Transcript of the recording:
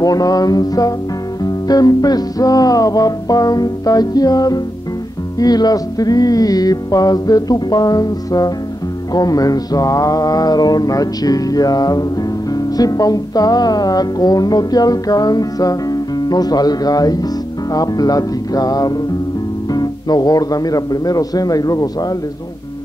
Bonanza te empezaba a pantallar y las tripas de tu panza comenzaron a chillar. Si pa' un taco no te alcanza, no salgáis a platicar. No, gorda, mira, primero cena y luego sales, ¿no?